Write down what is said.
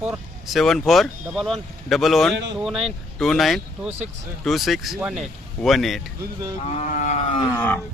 4 74 11 11 29 29 26 26 18. 18.